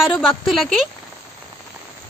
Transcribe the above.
భక్తులకి.